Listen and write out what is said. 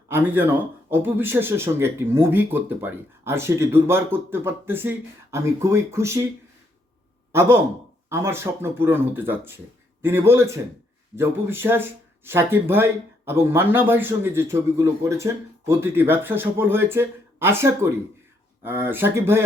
আমি যেন অপু বিশ্বাসের সঙ্গে একটি মুভি করতে পারি, আর সেটি দুর্বার করতে পারতেছি। আমি খুবই খুশি এবং আমার স্বপ্ন পূরণ হতে যাচ্ছে। তিনি বলেছেন যে অপু বিশ্বাস, সাকিব ভাই এবং মান্না ভাইয়ের সঙ্গে যে ছবিগুলো করেছেন প্রতিটি ব্যবসা সফল হয়েছে। আশা করি সাকিব ভাই।